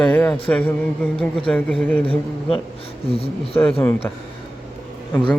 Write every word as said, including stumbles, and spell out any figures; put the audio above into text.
입니다.